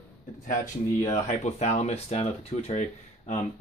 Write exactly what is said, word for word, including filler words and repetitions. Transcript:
Attaching the uh, hypothalamus down to the pituitary. Um,